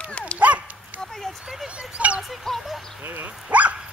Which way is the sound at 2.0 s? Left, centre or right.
Right.